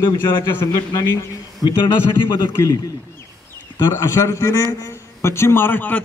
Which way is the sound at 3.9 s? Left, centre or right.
Left.